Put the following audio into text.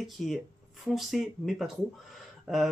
Qui est foncé mais pas trop.